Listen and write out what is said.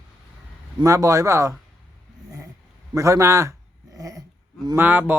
มาบ่อยเปล่า ไม่ค่อยมา มาบ่อย